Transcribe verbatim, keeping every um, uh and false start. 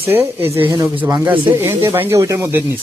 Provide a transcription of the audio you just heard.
এই যে এখানেও কিছু ভাঙ্গা আছে, এখান থেকে ভাঙ্গে ওইটার মধ্যে নিচ্ছে।